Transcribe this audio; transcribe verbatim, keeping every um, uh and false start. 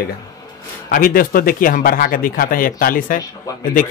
अभी दोस्तों देखिए हम बढ़ा के दिखाते हैं, इकतालीस है तो देखिए।